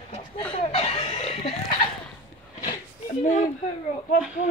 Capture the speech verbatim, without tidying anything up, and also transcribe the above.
I mean, Her up. What's going